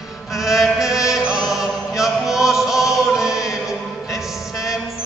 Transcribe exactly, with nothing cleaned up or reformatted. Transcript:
Ecce quo solelum.